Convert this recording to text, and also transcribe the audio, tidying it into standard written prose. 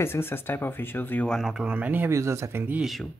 Facing such type of issues, you are not alone. Many have users having the issue.